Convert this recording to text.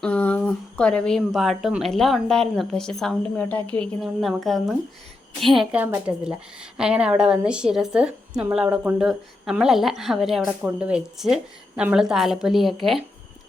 കുരവയും പാട്ടും എല്ലാം ഉണ്ടായിരുന്നു. പക്ഷെ സൗണ്ട് മ്യൂട്ടാക്കി വയ്ക്കുന്നതുകൊണ്ട് നമുക്കതൊന്നും കേൾക്കാൻ പറ്റത്തില്ല. അങ്ങനെ അവിടെ വന്ന് ശിരസ് നമ്മളവിടെ കൊണ്ട്, നമ്മളല്ല, അവരെ അവിടെ കൊണ്ട് വെച്ച് നമ്മൾ താലപ്പൊലിയൊക്കെ.